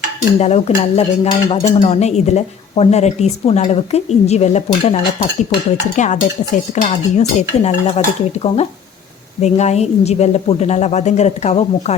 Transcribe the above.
இந்த அளவுக்கு நல்லா வெங்காயம் வதங்கினோடனே இதில் 1.5 டீஸ்பூன் அளவுக்கு இஞ்சி வெள்ளை பூண்டை நல்லா தட்டி போட்டு வச்சுருக்கேன். அதை இப்போ சேர்த்துக்கலாம். அதையும் சேர்த்து நல்லா வதக்கி விட்டுக்கோங்க. வெங்காயம் இஞ்சி வெள்ளை பூண்டு நல்லா வதங்குறதுக்காக 3/4.